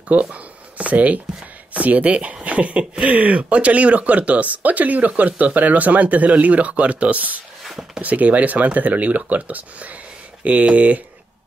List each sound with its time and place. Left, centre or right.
0.1 s speech: right
7.6 s a sound: centre
8.0 s speech: right